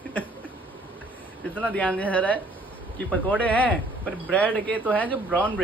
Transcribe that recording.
इतना ध्यान दिया जा रहा है कि पकौड़े हैं पर ब्रेड के तो हैं जो ब्राउन।